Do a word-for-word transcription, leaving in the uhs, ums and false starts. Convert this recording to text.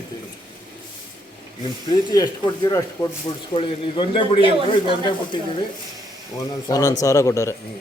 ನಿಮ್ಮ ಪ್ರೀತಿ ಎಷ್ಟು ಕೊಡ್ತೀರೋ ಅಷ್ಟು ಕೊಟ್ಟು ಬಿಡಿಸ್ಕೊಳ್ಳಿ. ಇದೊಂದೇ ಬಿಡಿ ಅಂದರು, ಇದೊಂದೇ ಬಿಟ್ಟಿದ್ದೀವಿ. ಒಂದೊಂದು. ಒಂದೊಂದು ಸಾವಿರ ಕೊಟ್ಟವ್ರೆ.